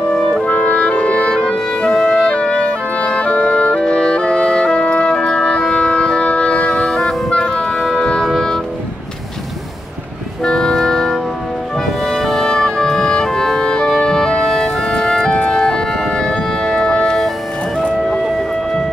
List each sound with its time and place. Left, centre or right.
0.1 s clarinet: centre
0.5 s music: left
1.9 s music: centre
6.8 s music: centre
10.4 s music: centre